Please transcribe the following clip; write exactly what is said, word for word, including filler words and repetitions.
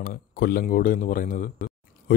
കൊല്ലങ്കോട് എന്ന് പറയുന്നത്.